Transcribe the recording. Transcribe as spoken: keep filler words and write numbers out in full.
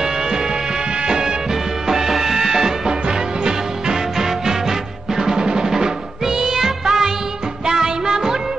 เสียไป ได้มาหมุน